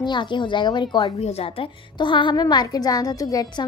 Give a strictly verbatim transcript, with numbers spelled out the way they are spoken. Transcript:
आके हो जाएगा, वो रिकॉर्ड भी हो जाता है। तो हाँ, हमें मार्केट जाना था to get some.